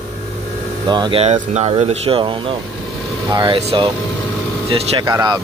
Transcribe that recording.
Long ass, I'm not really sure, I don't know. All right, so just check out our